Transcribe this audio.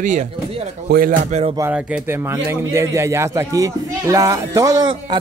Pues pero para que te manden desde allá hasta aquí. Todo.